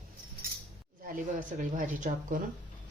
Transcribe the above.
झाली बघा सगळी भाजी चॉप करून.